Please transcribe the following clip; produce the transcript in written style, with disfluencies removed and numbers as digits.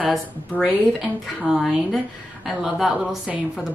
Says brave and kind. I love that little saying for the